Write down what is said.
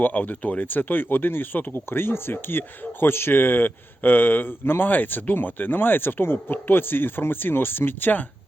Аудиторія — це той 1% українців, які хоч намагається думати, намагається в тому потоці інформаційного сміття.